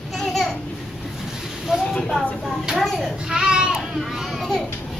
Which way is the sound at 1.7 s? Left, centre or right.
Centre.